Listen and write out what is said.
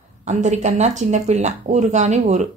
అందరికన్నా చిన్నపిల్ల, ఊరు కాని ఊరు.